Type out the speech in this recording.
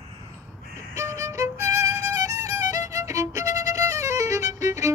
(no speech)